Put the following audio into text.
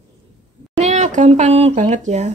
Ini gampang banget ya.